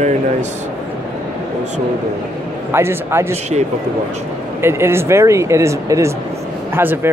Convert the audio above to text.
Very nice. Also the shape of the watch. It has a very.